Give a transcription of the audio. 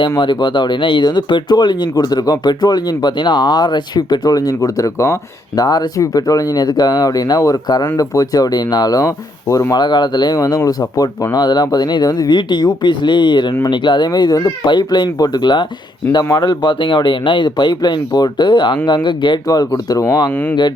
அதே மாதிரி பார்த்தோம் அப்படின்னா இது வந்து பெட்ரோல் இன்ஜின் கொடுத்துருக்கோம். பெட்ரோல் இன்ஜின் பார்த்தீங்கன்னா 6 HP petrol engine கொடுத்துருக்கோம். இந்த 6 HP petrol engine எதுக்காக அப்படின்னா ஒரு கரண்ட் போச்சு அப்படின்னாலும் ஒரு மழை காலத்துலேயும் வந்து உங்களுக்கு சப்போர்ட் பண்ணும். அதெல்லாம் பார்த்தீங்கன்னா இது வந்து வீட்டு யூபிஎஸ்லேயே ரன் பண்ணிக்கலாம். அதே மாதிரி இது வந்து பைப் லைன் போட்டுக்கலாம். இந்த மாடல் பார்த்தீங்க அப்படின்னா இது பைப் லைன் போட்டு அங்கங்கே கேட் வால் கொடுத்துருவோம். அங்கங்கே கேட்.